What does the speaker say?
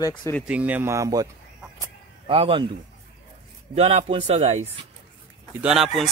Vex with the thing them, man, but what I gonna do? Done happen so, guys. It done happen.